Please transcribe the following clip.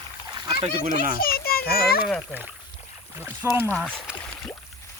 আটটাইতে বলো না। হ্যাঁ, চরম মাছ।